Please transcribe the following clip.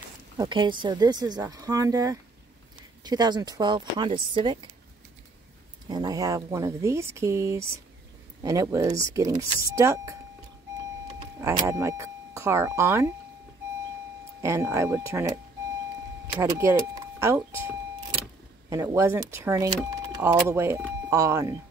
Okay, so this is a Honda 2012 Honda Civic, and I have one of these keys, and it was getting stuck. I had my car on, and I would turn it, try to get it out, and it wasn't turning all the way on.